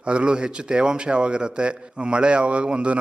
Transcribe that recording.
ಅದರಲ್ಲೂ ಹೆಚ್ಚು ತೇವಾಂಶ ಯಾವಾಗಿರುತ್ತೆ, ಮಳೆ ಯಾವಾಗ ಒಂದು.